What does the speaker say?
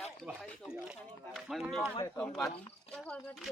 มันมีแค่สองวัด